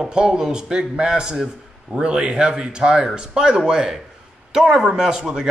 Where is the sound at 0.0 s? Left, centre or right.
Centre.